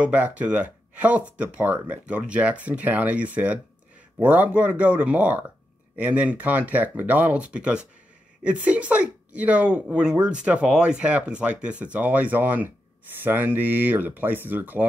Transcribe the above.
Go back to the health department. Go to Jackson County, you said, where I'm going to go tomorrow, and then contact McDonald's, because it seems like, you know, when weird stuff always happens like this, it's always on Sunday or the places are closed.